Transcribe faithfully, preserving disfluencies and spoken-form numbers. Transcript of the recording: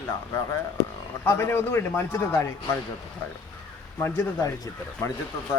ഇല്ല, വേറെ. ആ, പിന്നെ ഒന്നും കൂടി ഉണ്ട്, മണിച്ചിത്രത്താഴ്. മണിച്ചിത്രത്താഴ്. മണിച്ചിത്രത്താഴ്. മണിച്ചിത്രത്താഴ്.